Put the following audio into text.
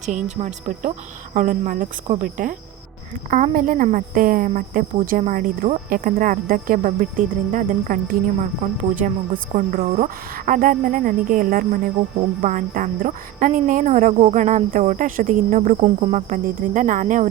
Change ಮಾಡಿಸ್ಬಿಟ್ಟು ಅವಳನ್ನು ಮಲಗಿಸ್ಕೊಬಿಟ್ಟೆ. ಆಮೇಲೆ ನಮ್ಮ ಅತ್ತೆ ಮತ್ತೆ ಪೂಜೆ ಮಾಡಿದರು. ಯಾಕಂದರೆ ಅರ್ಧಕ್ಕೆ ಬಿಟ್ಟಿದ್ರಿಂದ ಅದನ್ನು ಕಂಟಿನ್ಯೂ ಮಾಡ್ಕೊಂಡು ಪೂಜೆ ಮುಗಿಸ್ಕೊಂಡ್ರು ಅವರು. ಅದಾದಮೇಲೆ ನನಗೆ ಎಲ್ಲರ ಮನೆಗೂ ಹೋಗಿ ಬಾ ಅಂತ ಅಂದರು. ನಾನು ಇನ್ನೇನು ಹೊರಗೆ ಹೋಗೋಣ ಅಂತ ಹೊರಟೆ. ಅಷ್ಟೊತ್ತಿಗೆ ಇನ್ನೊಬ್ಬರು ಕುಂಕುಮಕ್ಕೆ ಬಂದಿದ್ದರಿಂದ ನಾನೇ.